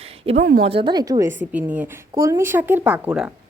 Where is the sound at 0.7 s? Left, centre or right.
Centre.